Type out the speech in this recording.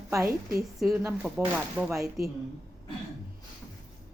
ไปติซื้อนำก็บ่หวาดบ่ไหวติ อืม